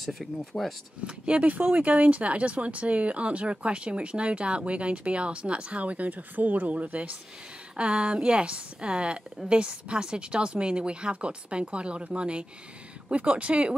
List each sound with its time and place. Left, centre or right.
0.0 s speech: centre
1.0 s speech: right
6.7 s speech: right
7.7 s speech: right